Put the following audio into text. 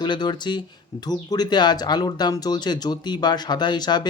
তুলে ধরছি। ধূপগুড়িতে আজ আলুর দাম চলছে জ্যোতি বা সাদা হিসাবে।